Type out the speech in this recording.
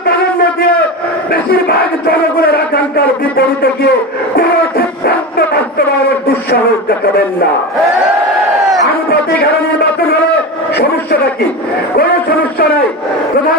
প্রাধান্য দিয়ে বেশিরভাগ জনগণের আকাঙ্ক্ষার বিপরীতে গিয়ে কোন সিদ্ধান্ত বাস্তবায়নের দুঃসাহস দেখাবেন না। আনুপাতিক হারে নির্বাচন হলে সমস্যাটা কি? কোন সমস্যা নাই। প্রধান।